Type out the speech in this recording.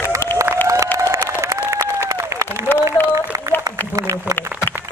He inoa no Hiʻiakaikapoliopele.